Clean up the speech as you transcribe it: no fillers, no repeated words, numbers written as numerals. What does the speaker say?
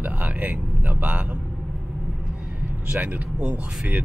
De A1 naar Barum zijn het ongeveer